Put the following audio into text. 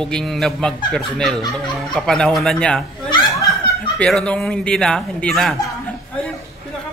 Puging nabmag personnel noong kapanahonan niya. Pero nung hindi na, hindi na. Ay, pinaka.